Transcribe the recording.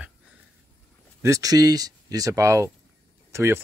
This tree is about 3 or